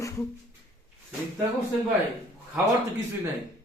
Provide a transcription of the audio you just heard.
চিন্তা করছেন ভাই, খাবার তো কিছুই নাই।